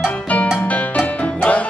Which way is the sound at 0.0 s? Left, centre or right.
Left.